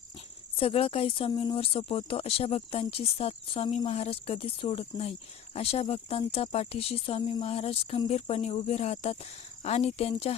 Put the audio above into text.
सगळं काही स्वामींवर सोपवतो, अशा भक्तांची साथ स्वामी महाराज कधीच सोडत नाही. अशा भक्तांच्या पाठीशी स्वामी महाराज खंबीरपणे उभे राहतात आणि त्यांच्या.